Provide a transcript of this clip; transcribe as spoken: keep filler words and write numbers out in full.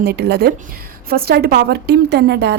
വന്നിട്ടുള്ളത്. ഫസ്റ്റായിട്ട് power team തന്നെ.